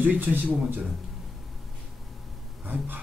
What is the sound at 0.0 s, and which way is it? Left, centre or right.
Speech, right.